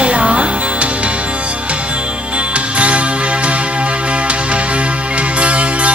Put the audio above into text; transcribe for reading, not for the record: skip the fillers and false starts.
เหรอ